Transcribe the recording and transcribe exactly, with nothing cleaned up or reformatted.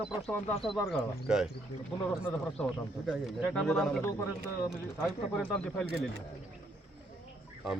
प्रस्ताव आमचा असाच बारगाळला. काय? पुनर्वसनाचा प्रस्ताव होता आमचा. त्या टायमाला आमचा जोपर्यंत म्हणजे आयुक्तापर्यंत आमची फाईल गेलेली.